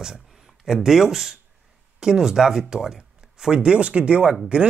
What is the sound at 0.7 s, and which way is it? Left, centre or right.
A man's voice, centre.